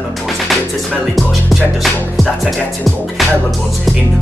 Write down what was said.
Bitter smelly gush, cheddar skunk, that I get in bulk, hella runs in.